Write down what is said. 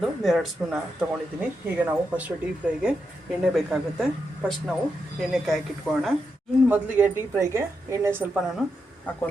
ಒಂದು 2 ಸ್ಪೂನ್ ತೊಗೊಂಡಿದ್ದೀನಿ. ಈಗ ನಾವು ಫಸ್ಟು ಡೀಪ್ ಫ್ರೈಗೆ ಎಣ್ಣೆ ಬೇಕಾಗುತ್ತೆ. ಫಸ್ಟ್ ನಾವು ಎಣ್ಣೆ ಕಾಯಕ್ಕೆ ಇಟ್ಕೊಳ್ಳೋಣ. ಮೊದಲಿಗೆ ಡೀಪ್ ಫ್ರೈಗೆ ಎಣ್ಣೆ ಸ್ವಲ್ಪ ನಾನು ಹಾಕ್ಕೊಂಡು.